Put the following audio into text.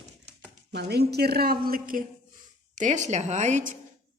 Маленькі равлики теж лягають.